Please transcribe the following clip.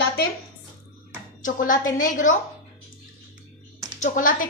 Chocolate negro, chocolate.